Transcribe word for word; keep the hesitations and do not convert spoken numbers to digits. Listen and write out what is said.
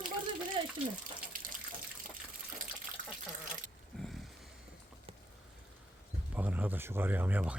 Burada bile eşimi. Bakın arkadaş, şu kar yağmaya bak.